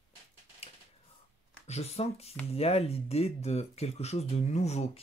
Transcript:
Je sens qu'il y a l'idée de quelque chose de nouveau.